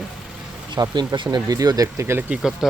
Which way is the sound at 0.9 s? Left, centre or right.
Right.